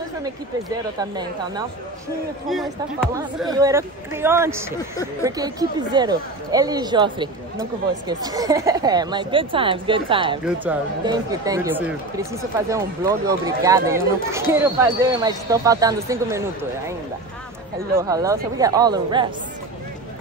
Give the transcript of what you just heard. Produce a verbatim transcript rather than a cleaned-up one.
From Equipe Zero também, então não tinha como estar falando que eu era cliente, porque Equipe Zero, Eli Joffre, nunca vou esquecer. Mas good times, good times. Good times. Thank you, thank you. Preciso fazer um blog, obrigada. Eu não quero fazer, mas estou faltando cinco minutos ainda. Hello, hello. So we got all the refs.